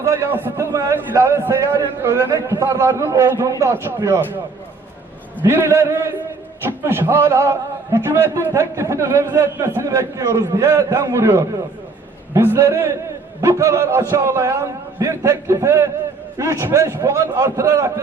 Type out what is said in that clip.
Yansıtılmayan ilave seyyanen ödenek tutarlarının olduğunu da açıklıyor. Birileri çıkmış hala hükümetin teklifini revize etmesini bekliyoruz diye dem vuruyor. Bizleri bu kadar aşağılayan bir teklifi 3-5 puan artırarak.